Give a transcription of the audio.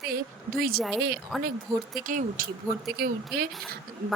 দুই জায়ে অনেক ভোর থেকেই উঠি, ভোর থেকে উঠে।